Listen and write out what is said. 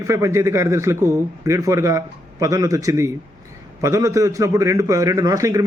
5 panchayat కార్యదర్శులకు grade 4గా పదోన్నతి వచ్చింది. పదోన్నతి వచ్చినప్పుడు రెండు నోషనల్.